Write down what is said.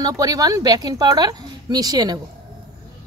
পরিমাণ baking powder মিশিয়ে নেব।